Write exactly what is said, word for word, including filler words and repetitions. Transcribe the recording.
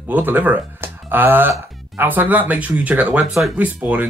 We'll deliver it. Uh, outside of that, make sure you check out the website, respawning.